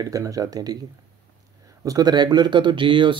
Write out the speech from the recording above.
करना चाहते हैं, ठीक है। उसके बाद रेगुलर का तो जे और।